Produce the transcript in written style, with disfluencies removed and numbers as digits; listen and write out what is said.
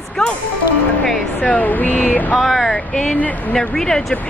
Let's go! We are in Narita, Japan.